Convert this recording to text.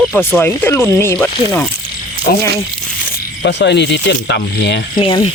ปลาสอยมันแต่รุ่นนี้เบิดพี่น้องเอาไง ปลาสร้อยนี่ที่เต้นต่ำเหีย เมียน